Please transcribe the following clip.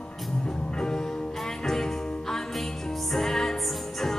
And if I make you sad sometimes.